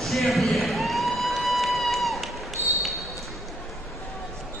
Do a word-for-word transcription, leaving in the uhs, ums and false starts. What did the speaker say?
Champion.